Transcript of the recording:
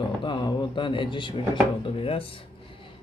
Oldu ama buradan eciş bücüş oldu biraz.